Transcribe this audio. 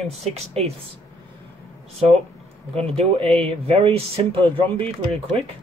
6/8. So I'm gonna do a very simple drum beat real quick.